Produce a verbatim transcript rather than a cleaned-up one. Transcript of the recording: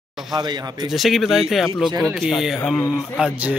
प्रभाव है यहाँ पे। तो जैसे कि बताए थे आप लोग को कि हम आज।